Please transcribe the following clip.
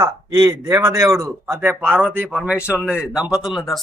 ఈ దేవదేవుడు అంటే పార్వతీ పరమేశ్వరుని దంపతులను.